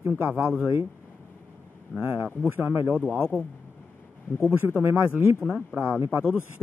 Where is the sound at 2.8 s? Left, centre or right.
Right.